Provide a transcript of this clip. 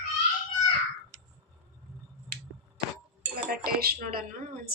ಇವಾಗ ಟೇಸ್ಟ್ ನೋಡೋಣ. ಒಂದು.